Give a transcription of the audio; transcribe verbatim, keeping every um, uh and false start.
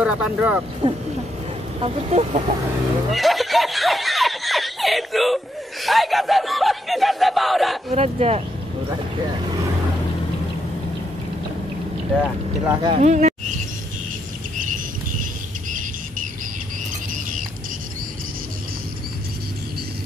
Apa ndok? Apa tuh? Itu. Urat ja. Urat ja. Ya, silakan. Hmm.